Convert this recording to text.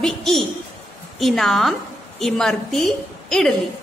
अभी ई, इनाम, इमरती, इडली।